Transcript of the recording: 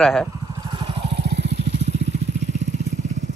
रहा है।